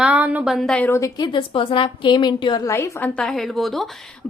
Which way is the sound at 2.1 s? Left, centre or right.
Left.